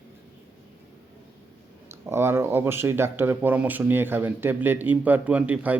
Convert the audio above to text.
আর অবশ্যই ডাক্তারের পরামর্শ নিয়ে খাবেন। Tablet IMPA 25।